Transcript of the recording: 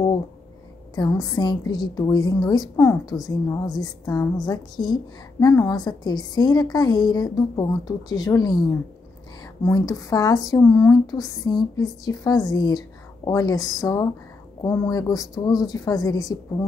Então, sempre de 2 em 2 pontos. E nós estamos aqui na nossa terceira carreira do ponto tijolinho. Muito fácil, muito simples de fazer. Olha só como é gostoso de fazer esse ponto.